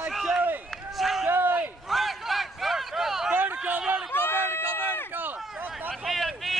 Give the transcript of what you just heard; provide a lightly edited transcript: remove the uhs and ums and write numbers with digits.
Joey! Joey! Vertical, vertical, vertical, vertical! On me, on me.